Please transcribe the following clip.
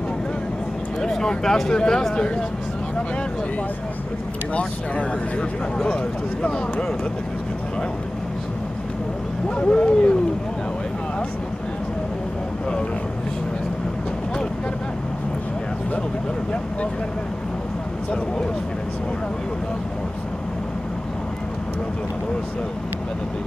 Keeps going faster and faster. He launched it harder. You don't realize till you go down the road, that thing just gets violent. That way. Oh, oh, you got it back. Yeah. That'll be better now. Yep, got it back. It's on the lowest. So I runs it on the lowest setting.